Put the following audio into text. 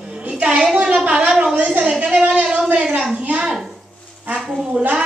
Y caemos en la palabra donde dice, ¿de qué le vale al hombre granjear, acumular?